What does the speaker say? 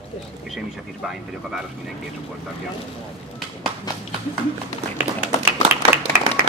És én Misetics Bálint vagyok, a Város Mindenkié csoport tagja.